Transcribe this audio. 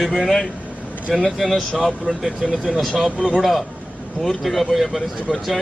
అయిపోయినాయి. చిన్న చిన్న షాపులుంటే చిన్న చిన్న షాపులు కూడా పూర్తిగా పోయే పరిస్థితికి వచ్చాయి.